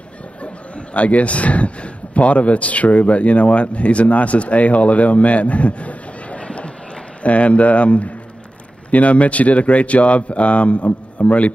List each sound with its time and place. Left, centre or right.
0.4 s a man's voice: left